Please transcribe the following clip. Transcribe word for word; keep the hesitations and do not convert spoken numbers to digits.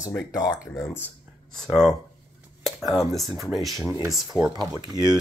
Make documents. So um, this information is for public use.